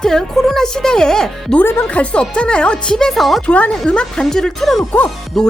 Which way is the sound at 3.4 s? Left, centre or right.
Left.